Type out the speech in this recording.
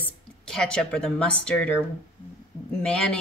ketchup or the mustard or mayonnaise.